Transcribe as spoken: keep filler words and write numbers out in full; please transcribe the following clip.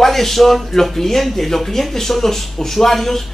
¿Cuáles son los clientes? Los clientes son los usuarios.